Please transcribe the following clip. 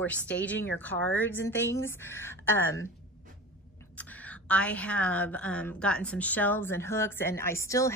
Staging your cards and things. I have gotten some shelves and hooks, and I still